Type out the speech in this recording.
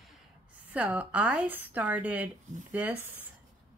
So I started this